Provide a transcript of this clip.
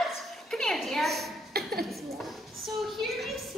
Come here, dear. So here you see.